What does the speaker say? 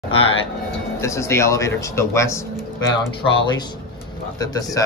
Alright, this is the elevator to the westbound trolleys that the